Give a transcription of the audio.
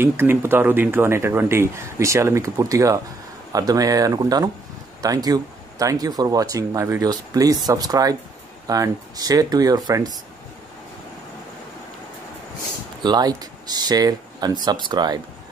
ఇంక్ నింపుతారు దీంట్లో అనేటటువంటి విషయాలు మీకు పూర్తిగా అర్థమయ్యాయి అనుకుంటాను. Thank you for watching my videos. Please subscribe and share to your friends. Like, share and subscribe.